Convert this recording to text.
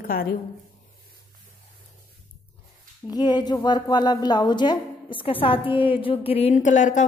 दिखा रही हूँ। ये जो वर्क वाला ब्लाउज है, इसके साथ ये जो ग्रीन कलर का।